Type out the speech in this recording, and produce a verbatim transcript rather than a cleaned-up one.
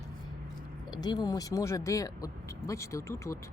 Дивимось, може, де, от бачите, отут от.